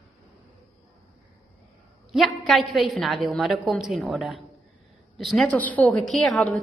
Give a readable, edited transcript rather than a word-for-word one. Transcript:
Ja, kijken we even naar Wilma, dat komt in orde. Dus net als vorige keer hadden we